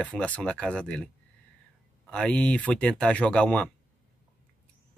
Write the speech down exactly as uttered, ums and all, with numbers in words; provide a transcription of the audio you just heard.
A fundação da casa dele. Aí foi tentar jogar uma,